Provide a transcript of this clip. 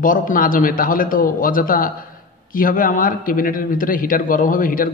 বরফ না জমে, তাহলে তো অযথা কি হবে, আমার ক্যাবিনেটের ভিতরে হিটার গরম হবে, হিটার।